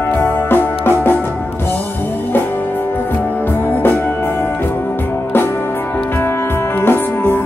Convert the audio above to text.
너의 그 한마디 말로 그 웃음도.